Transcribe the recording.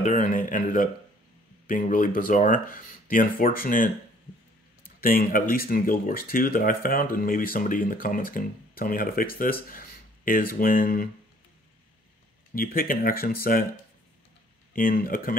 And it ended up being really bizarre. The unfortunate thing, at least in Guild Wars 2 that I found, and maybe somebody in the comments can tell me how to fix this, is when you pick an action set in a command.